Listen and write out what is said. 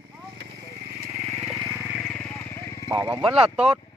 Bỏ bóng vẫn là tốt.